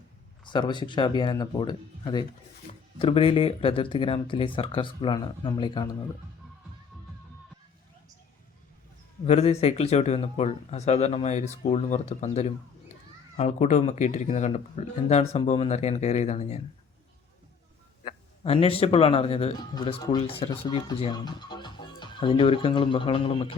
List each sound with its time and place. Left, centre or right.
0.4 s speech: centre
9.2 s speech: left
18.0 s speech: left